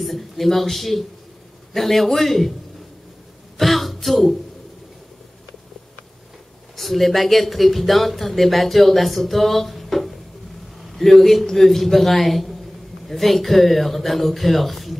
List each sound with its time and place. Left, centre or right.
0.0 s speech: centre
3.5 s a sound: centre
6.8 s speech: centre